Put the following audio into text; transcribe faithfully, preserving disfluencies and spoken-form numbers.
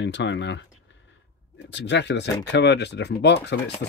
In time now. It's exactly the same cover, just a different box, and it's the